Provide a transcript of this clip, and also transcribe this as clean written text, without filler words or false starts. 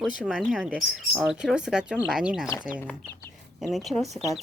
보실만 해요. 근데 키로수가 좀 많이 나가죠. 얘는 키로수가.